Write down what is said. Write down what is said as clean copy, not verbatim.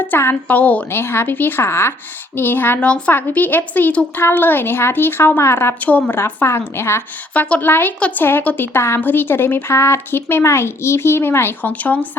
จารย์โตนะคะพี่ๆขานี่นะคะน้องฝากพี่ๆ FC ทุกท่านเลยนะคะที่เข้ามารับชมรับฟังนะคะฝากกดไลค์กดแชร์กดติดตามเพื่อที่จะได้ไม่พลาดคลิปใหม่ๆ EP ใหม่ๆของช่อง